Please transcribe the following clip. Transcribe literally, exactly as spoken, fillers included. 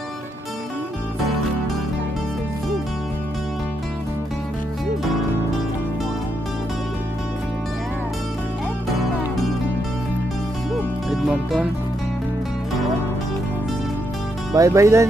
Edmonton. Bye bye.